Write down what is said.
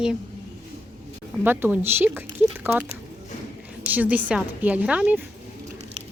Батончик Кіткат 65 грамів.